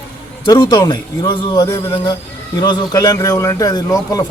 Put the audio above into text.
జరుగుతూ ఉన్నాయి. ఈరోజు అదేవిధంగా ఈరోజు కళ్యాణ రేవులు అంటే అది లోపల.